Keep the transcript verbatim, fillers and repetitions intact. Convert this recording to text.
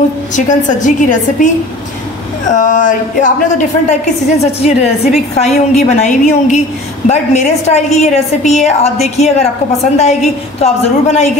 Chicken सज्जी की recipe. आपने तो डिफरेंट टाइप की चिकन सज्जी रेसिपी खाई होंगी, बनाई भी होंगी, बट मेरे स्टाइल की ये रेसिपी है। आप देखिए, अगर आपको पसंद आएगी तो आप ज़रूर बनाइएगा।